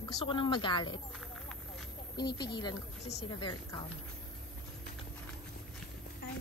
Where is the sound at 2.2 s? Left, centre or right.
Centre.